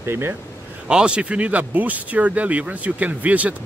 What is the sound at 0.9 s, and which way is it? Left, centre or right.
A man's voice, centre.